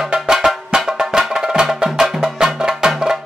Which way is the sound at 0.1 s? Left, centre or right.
Centre.